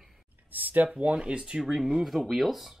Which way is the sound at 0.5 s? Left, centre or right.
Right.